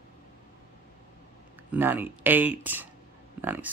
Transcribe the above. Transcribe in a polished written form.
98, 97.